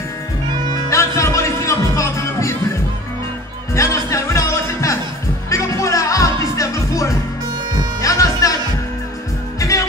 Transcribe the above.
That's how money sing up perform for the people. You understand? We don't watch the time. Big up all the artists there before. You understand? Give me a